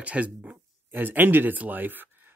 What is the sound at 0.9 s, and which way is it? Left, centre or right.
Speech, right.